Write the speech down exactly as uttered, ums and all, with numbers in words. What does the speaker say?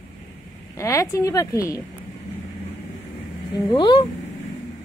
হ্যাঁ চিংড়ি পাখি, চিঙ্গু।